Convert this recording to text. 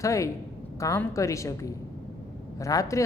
થઈ કામ કરી શકી. રાત્રે.